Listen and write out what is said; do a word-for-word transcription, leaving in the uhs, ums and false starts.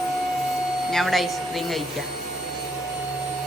ഞാൻ ഇവിടെ ഐസ്ക്രീം കഴിക്കാം.